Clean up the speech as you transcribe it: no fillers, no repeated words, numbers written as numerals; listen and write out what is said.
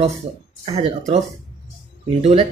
أحد الأطراف من دولت.